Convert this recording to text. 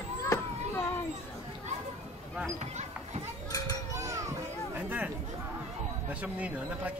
Anda. Deixa o menino, anda para aqui.